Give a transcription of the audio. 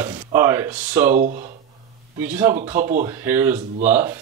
Alright, so we just have a couple hairs left.